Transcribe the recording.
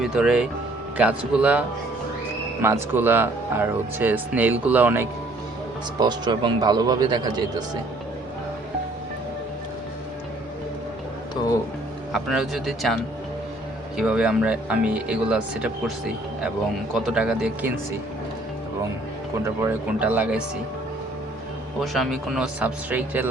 ভিতরে গাছগুলা, মাছগুলা আর হচ্ছে স্নেইলগুলা অনেক স্পষ্ট এবং ভালোভাবে দেখা যাইতেছে। তো আপনারা যদি চান কিভাবে আমি এগুলা সেট আপ করছি এবং কত টাকা দিয়ে কিনছি এবং কোনটার পরে কোনটা লাগাইছি, অবশ্য আমি কোনো সাবস্ট্রেটে।